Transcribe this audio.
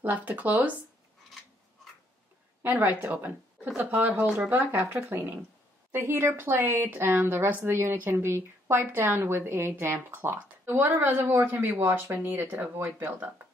Left to close and right to open. Put the potholder back after cleaning. The heater plate and the rest of the unit can be wiped down with a damp cloth. The water reservoir can be washed when needed to avoid buildup.